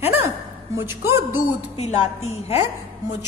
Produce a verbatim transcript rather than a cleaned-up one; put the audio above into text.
है ना। मुझको दूध पिलाती है, मुझ।